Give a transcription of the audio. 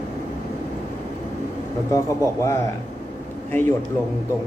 แล้วก็เขาบอกว่า ให้หยดลงตรง